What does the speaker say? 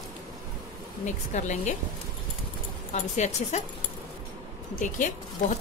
Mix कर लेंगे। अब इसे अच्छे से देखिए बहुत।